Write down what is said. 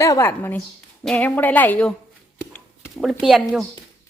แล้วบาดมานี่แม่ยังบ่ได้ไล่อยู่ บ่ได้เปลี่ยนอยู่